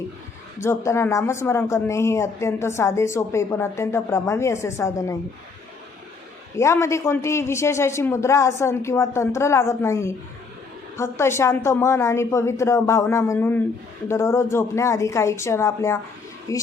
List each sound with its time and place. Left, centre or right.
0.6 s speech: centre
6.6 s speech: centre